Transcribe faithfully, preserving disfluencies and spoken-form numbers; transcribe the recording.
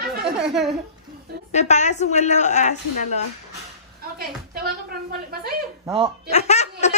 Me pagas un vuelo a Sinaloa. Ok, te voy a comprar un boleto. ¿Vas a ir? No.